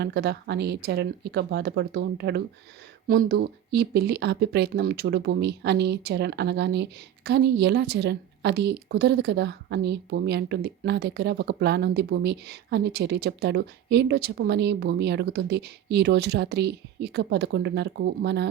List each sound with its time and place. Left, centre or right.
0.0 s a woman's voice: right